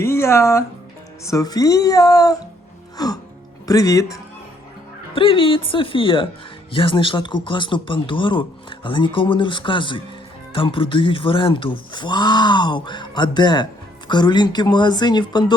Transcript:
Софія! Софія! О, привіт! Привіт, Софія! Я знайшла таку класну Пандору, але нікому не розказуй. Там продають в оренду. Вау! А де? В Каролінки в магазині в Пандорі.